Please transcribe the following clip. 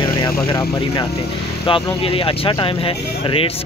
रहे हैं। अब अगर आप मरी में आते हैं तो आप लोगों के लिए अच्छा टाइम है। रेट्स।